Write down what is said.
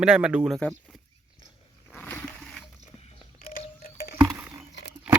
ไม่ได้มาดูนะครับ